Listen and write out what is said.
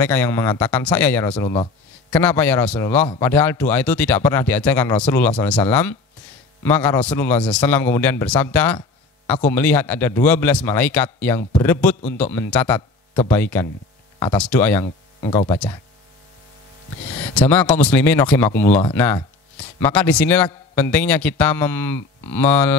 Mereka yang mengatakan saya ya Rasulullah. Kenapa ya Rasulullah? Padahal doa itu tidak pernah diajarkan Rasulullah SAW. Maka Rasulullah SAW kemudian bersabda, aku melihat ada 12 malaikat yang berebut untuk mencatat kebaikan atas doa yang engkau baca. Jamaah kaum muslimin rahimakumullah. Nah, maka disinilah pentingnya kita.